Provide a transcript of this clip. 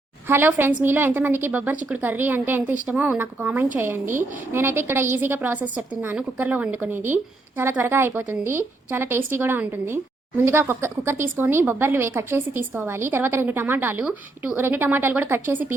Hello friends, మీలో ఎంతమందికి బొబ్బరి చిక్కుడు కర్రీ అంటే ఎంత ఇష్టమో నాకు కామెంట్ చేయండి. నేనైతే ఇక్కడ ఈజీగా ప్రాసెస్ చెప్తున్నాను. కుక్కర్లో వండుకునేది చాలా త్వరగా అయిపోతుంది, చాలా టేస్టీ కూడా ఉంటుంది. ముందుగా కుక్కర్ తీసుకొని బొబ్బర్లు కట్ చేసి తీసుకోవాలి. తర్వాత రెండు టమాటాలు కూడా కట్ చేసి.